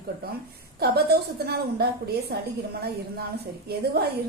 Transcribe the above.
இருக்கட்டும், கபதோஷத்தினால உண்டாகக்கூடிய சளி கிருமலா இருந்தாலும் சரி, எதுவா